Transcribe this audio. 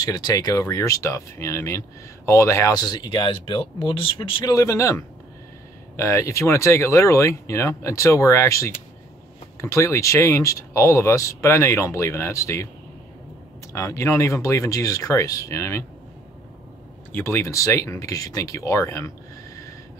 Going to take over your stuff. You know what I mean? All the houses that you guys built, we're just going to live in them. If you want to take it literally, you know, until we're actually completely changed, all of us. But I know you don't believe in that, Steve. You don't even believe in Jesus Christ. You know what I mean? You believe in Satan because you think you are him.